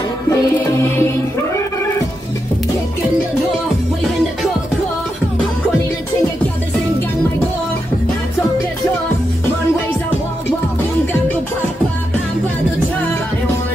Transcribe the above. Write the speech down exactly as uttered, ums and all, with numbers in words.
Kicking the door, waving the coco. 팝콘이나 챙겨 껴들 생각 말고. I talk the talk, runways I walk walk. 눈 감고 pop pop, 안 봐도 척.